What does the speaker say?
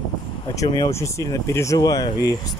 О чем я очень сильно переживаю и